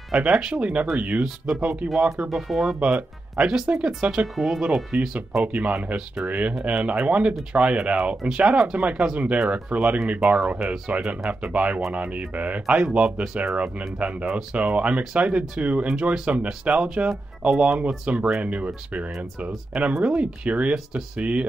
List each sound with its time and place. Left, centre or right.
0.1 s speech: centre
0.6 s speech: right
1.2 s speech: centre
1.6 s speech: right
2.2 s speech: centre
2.8 s speech: right
4.4 s speech: centre
5.4 s speech: right
10.6 s speech: right